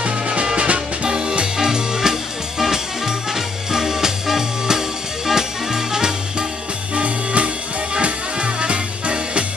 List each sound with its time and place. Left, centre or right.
0.0 s music: right; by 6.1 s centre
7.0 s music: right